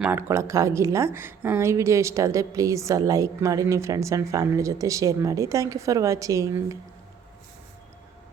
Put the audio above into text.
ಮಾಡ್ಕೊಳಕ್ಕಾಗಿಲ್ಲ. ಈ ವಿಡಿಯೋ ಇಷ್ಟ ಆದರೆ ಪ್ಲೀಸ್ ಲೈಕ್ ಮಾಡಿ, ನಿಮ್ಮ friends and family ಜೊತೆ ಶೇರ್ ಮಾಡಿ. Thank you for watching.